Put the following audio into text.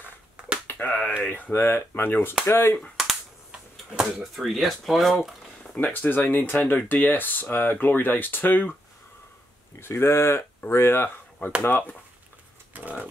Okay, there, manuals game. There's a 3DS pile. Next is a Nintendo DS Glory Days 2. You see there, rear, open up.